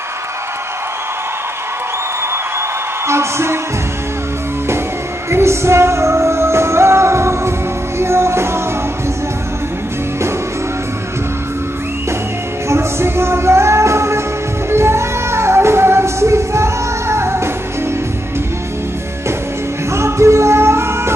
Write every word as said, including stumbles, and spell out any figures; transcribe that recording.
I'd sing any song your heart desires. I would sing out loud, loud, sweet fire. I'd do all.